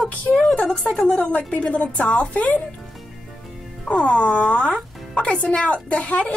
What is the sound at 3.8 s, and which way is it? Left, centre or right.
Speech, left.